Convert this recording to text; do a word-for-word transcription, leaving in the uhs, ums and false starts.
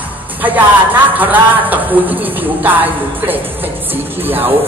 พญานาคราชตระกูลที่มีผิวกายหรือเกล็ดเป็นสีเขียว